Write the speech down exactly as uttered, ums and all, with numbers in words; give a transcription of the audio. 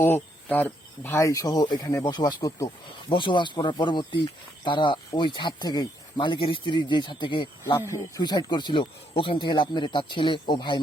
ও তার ভাই সহ এখানে বসবাস করত। বসবাস করার পরবর্তী তারা ওই ছাদ থেকেই, মালিকের স্ত্রী যে ছাদ থেকে লাফ সুইসাইড করেছিল, ওখান থেকে লাফ মেরে তার ছেলে ও ভাই।